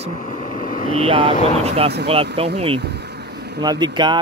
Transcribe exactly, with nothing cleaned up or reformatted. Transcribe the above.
E a água não está assim colada tão ruim. Do lado de cá.